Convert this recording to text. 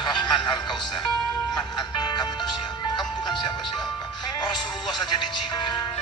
Rahman Al-Kausar. Man anta, kamu itu siapa? Kamu bukan siapa-siapa. Rasulullah saja dicibir.